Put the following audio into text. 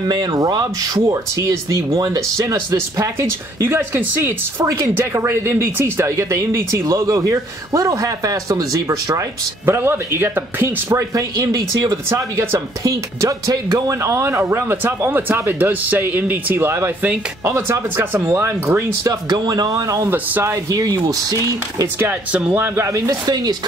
Man Rob Schwartz. He is the one that sent us this package. You guys can see it's freaking decorated MDT style. You got the MDT logo here. Little half-assed on the zebra stripes, but I love it. You got the pink spray paint MDT over the top. You got some pink duct tape going on around the top. On the top, it does say MDT Live, I think. On the top, it's got some lime green stuff going on. On the side here, you will see it's got some lime green. I mean, this thing is